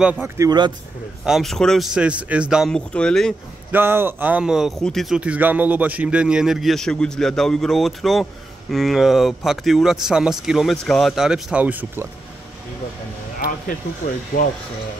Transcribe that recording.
ფაქტიურად ამსხვრევს ეს დამუხტველი და ამ 5 წუთის განმავლობაში იმდენი ენერგია შეგვიძლია დავიგროვოთ, რომ ფაქტიურად 300 კილომეტრს გაატარებს თავისუფლად. კი ბატონო, აქეთ უკვე გვაქვს.